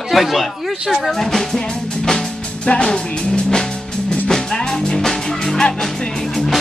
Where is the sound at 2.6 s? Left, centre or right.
Left.